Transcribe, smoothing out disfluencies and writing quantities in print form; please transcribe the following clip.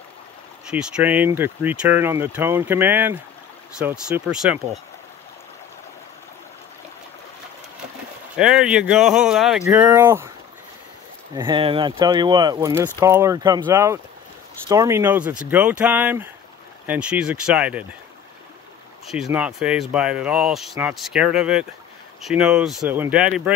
She's trained to return on the tone command, so it's super simple. There you go, that a girl. And I tell you what, when this collar comes out, Stormy knows it's go time and she's excited. She's not fazed by it at all. She's not scared of it. She knows that when Daddy breaks